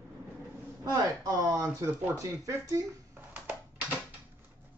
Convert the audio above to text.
All right, on to the 1450.